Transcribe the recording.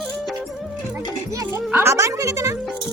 আবার খেলে না।